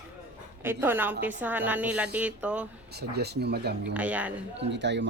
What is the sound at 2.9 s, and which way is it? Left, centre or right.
Speech, right.